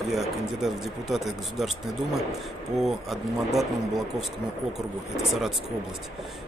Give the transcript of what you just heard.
Я кандидат в депутаты Государственной Думы по одномандатному Балаковскому округу, это Саратовская область.